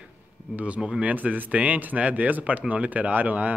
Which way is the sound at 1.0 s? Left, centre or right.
Right.